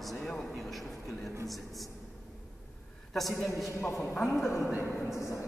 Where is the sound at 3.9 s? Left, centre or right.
Centre.